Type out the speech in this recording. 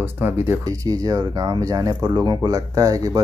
दोस्तों अभी देखो ये चीज़ है, और गांव में जाने पर लोगों को लगता है कि बस।